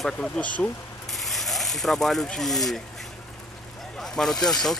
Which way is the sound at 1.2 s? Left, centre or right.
Centre.